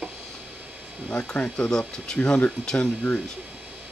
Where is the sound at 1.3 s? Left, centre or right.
Left.